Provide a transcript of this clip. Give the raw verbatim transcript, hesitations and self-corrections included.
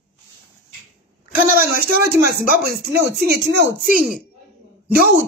Kana vanhu vachitaura kuti maZimbabweans tine utsinye, tine utsinye, ndo.